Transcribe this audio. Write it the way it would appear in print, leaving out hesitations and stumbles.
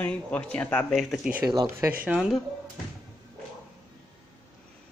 A portinha tá aberta aqui, deixa eu ir logo fechando.